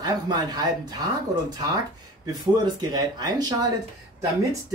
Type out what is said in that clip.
Einfach mal einen halben Tag oder einen Tag, bevor ihr das Gerät einschaltet, damit